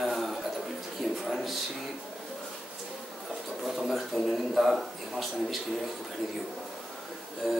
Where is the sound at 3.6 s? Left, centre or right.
Centre.